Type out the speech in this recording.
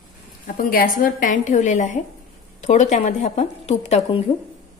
आपण गॅसवर पॅन ठेवलेला आहे, थोडं त्यामध्ये आपण तूप टाकून घेऊ.